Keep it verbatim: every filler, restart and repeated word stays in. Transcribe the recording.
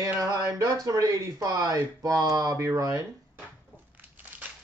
Anaheim Ducks, number eighty-five, Bobby Ryan.